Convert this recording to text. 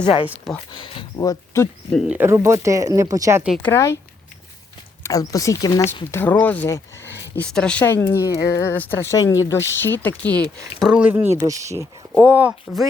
Хазяйство. От. Тут роботи не початий край, але оскільки в нас тут грози і страшенні, страшенні дощі, такі проливні дощі. О, ви.